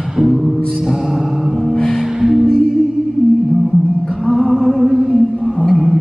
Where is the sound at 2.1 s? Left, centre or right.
Centre.